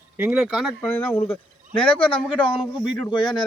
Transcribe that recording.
எங்களை கான்டாக்ட் பண்ணிங்கன்னா உங்களுக்கு நிறைய பேர் நம்மக்கிட்ட வாங்கினவங்களுக்கு பீட்ரூட் கொய்யா நிறைய.